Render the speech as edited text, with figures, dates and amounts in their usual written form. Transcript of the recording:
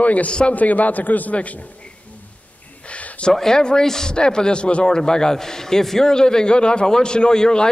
Us something about the crucifixion. So every step of this was ordered by God. If you're living a good life, I want you to know your life.